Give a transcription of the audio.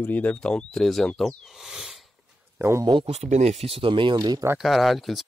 Deve estar um trezentão. É um bom custo-benefício também, andei pra caralho aqueles.